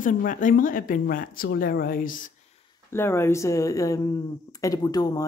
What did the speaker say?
Than rat, they might have been rats or leros. Leros are edible dormice.